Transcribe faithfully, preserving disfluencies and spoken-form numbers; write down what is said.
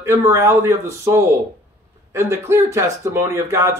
immorality of the soul and the clear testimony of God's